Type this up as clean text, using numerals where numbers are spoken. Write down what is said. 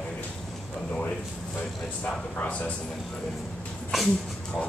I get annoyed, so I'd stop the process and then put in call.